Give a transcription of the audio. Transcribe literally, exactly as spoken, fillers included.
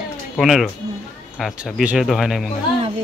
পনেরো। আচ্ছা, বিষয় তো হয় নাই মনে হয়।